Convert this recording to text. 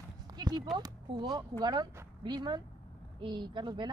¿Qué equipo jugaron Griezmann y Carlos Vela?